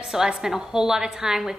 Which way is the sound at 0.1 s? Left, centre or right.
Centre.